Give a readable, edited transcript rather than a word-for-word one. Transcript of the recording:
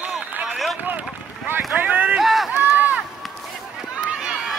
Go, Manny!